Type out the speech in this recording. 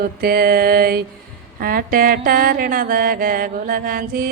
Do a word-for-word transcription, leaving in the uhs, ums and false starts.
ಅಟ್ಯಾಟರಣದಾಗ ಗುಲಗಂಜಿ.